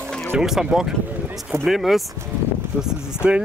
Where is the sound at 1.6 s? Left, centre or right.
Centre.